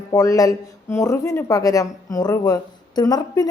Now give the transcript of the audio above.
പൊള്ളൽ, മുറിവിനു പകരം മുറിവ്, തിണർപ്പിന്.